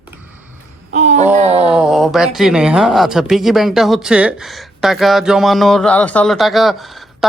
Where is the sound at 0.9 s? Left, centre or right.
Right.